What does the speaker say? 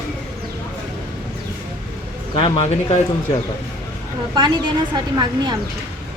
काय मागणी काय तुमची आता? पाणी देण्यासाठी मागणी आमची.